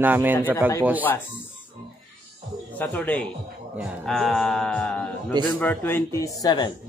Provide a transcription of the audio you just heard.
Namin sa Kita tayo pag-post. Bukas. Saturday. Yan. November 27.